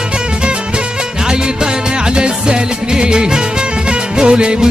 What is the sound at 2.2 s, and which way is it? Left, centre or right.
Music, right.